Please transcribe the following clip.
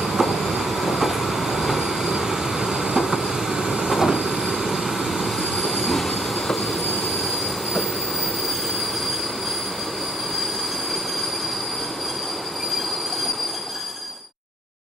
(no speech)